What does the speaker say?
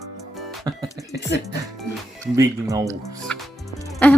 Big nose.